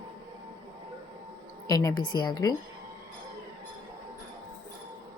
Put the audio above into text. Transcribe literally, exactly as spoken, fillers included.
ಎಣ್ಣೆ ಬಿಸಿ ಆಗಲಿ.